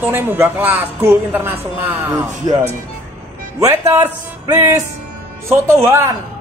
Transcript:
Sotone munggah kelas, go internasional. Ujian. Waiters, please. Soto one.